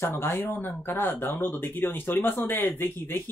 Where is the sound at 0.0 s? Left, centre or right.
Left.